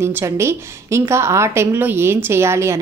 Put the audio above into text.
ఇంకా ఆ టైంలో ఏం చేయాలి అని.